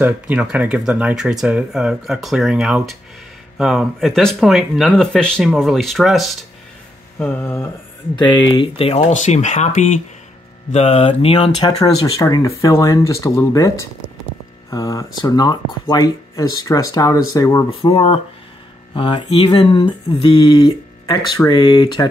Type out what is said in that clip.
To, you know, kind of give the nitrates a clearing out. At this point, none of the fish seem overly stressed. They all seem happy. The neon tetras are starting to fill in just a little bit. So not quite as stressed out as they were before. Even the X-ray